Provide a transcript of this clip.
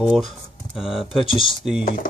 Board, purchased the